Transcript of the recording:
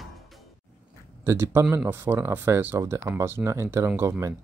The Department of Foreign Affairs of the Ambazonia Interim Government.